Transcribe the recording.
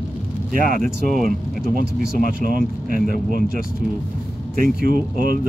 Yeah, that's all. I don't want to be so much long, and I want just to thank you all.